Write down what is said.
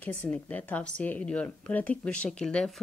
Kesinlikle tavsiye ediyorum. Pratik bir şekilde.